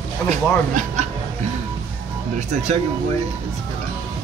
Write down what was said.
I have a lard. There's the chuggy boy.